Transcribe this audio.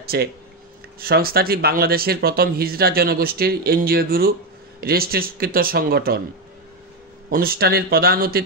সংস্থাটি বাংলাদেশের প্রথম হিজড়া জনগোষ্ঠীর এনজিও ব্যুরো রেজিস্ট্রিকৃত সংগঠন। অনুষ্ঠানের প্রধান অতিথি।